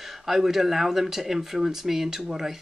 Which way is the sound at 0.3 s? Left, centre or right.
Centre.